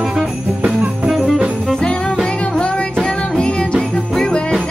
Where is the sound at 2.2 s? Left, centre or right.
Left.